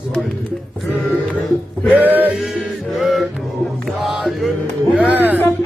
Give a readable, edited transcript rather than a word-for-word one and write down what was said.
Soyez heureux, pays de nos aïeux.